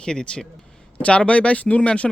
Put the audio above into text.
দেখিয়ে দিচ্ছি। 4/22 নূর ম্যানশন।